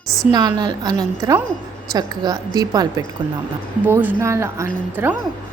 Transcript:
స్నానాల అనంతరం చక్కగా దీపాలు పెట్టుకున్నాము. భోజనాల అనంతరం.